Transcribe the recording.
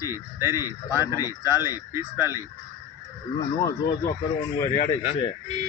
30, 35, 40, 45. નો જો જો કરવાનું હોય, રેડી જ છે.